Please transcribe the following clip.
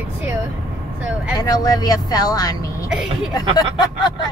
Too. So And Olivia fell on me.